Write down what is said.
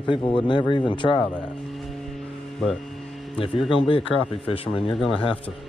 People would never even try that. But if you're going to be a crappie fisherman, you're going to have to.